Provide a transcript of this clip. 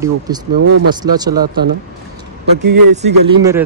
Office में वो मसला चला था ना, बाकी ये इसी गली में रहता।